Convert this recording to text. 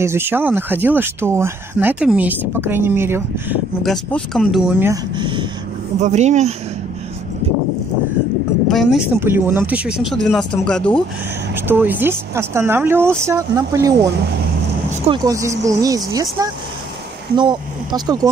Изучала, находила, что на этом месте, по крайней мере, в господском доме во время войны с Наполеоном в 1812 году, что здесь останавливался Наполеон. Сколько он здесь был, неизвестно, но поскольку